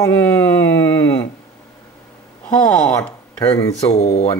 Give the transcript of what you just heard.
ง ฮอดเถิงสวน